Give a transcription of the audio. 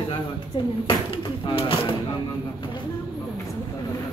晒佢。鄭人係啱啱啱。啱。